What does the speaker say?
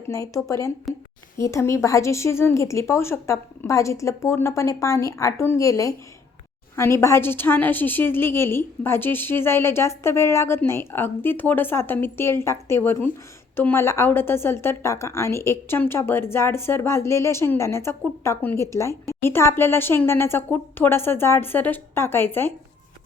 नाही तोपर्यंत इथं मी भाजी शिजवून घेतली. पाहू शकता, भाजीतलं पूर्णपणे पाणी आटून गेले आणि भाजी छान अशी शिजली गेली. भाजी शिजायला जास्त वेळ लागत नाही. अगदी थोडंसं आता मी तेल टाकते वरून, तुम्हाला आवडत असेल तर टाका. आणि एक चमचाभर जाडसर भाजलेल्या शेंगदाण्याचा कूट टाकून घेतला आहे. इथं आपल्याला शेंगदाण्याचा कूट थोडासा जाडसरच टाकायचा आहे.